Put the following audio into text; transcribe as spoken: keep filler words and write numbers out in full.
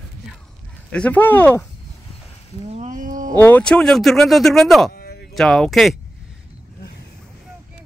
에스파. 오, 최 원장 들어간다, 들어간다. 자, 오케이.